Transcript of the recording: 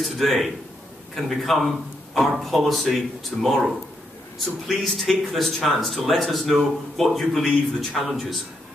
Today can become our policy tomorrow. So please take this chance to let us know what you believe the challenges.